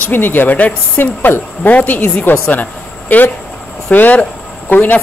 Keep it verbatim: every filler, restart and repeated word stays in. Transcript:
भी नहीं किया बेटा, it's simple, बहुत ही इजी क्वेश्चन है। एक फेयर क्वीन।